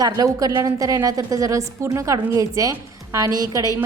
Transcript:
कारलं उकडल्यानंतर आहे ना तर त्याचा रस पूर्ण काढून घ्यायचे आणि कढईमध्ये.